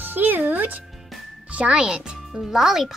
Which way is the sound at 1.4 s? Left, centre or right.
Right.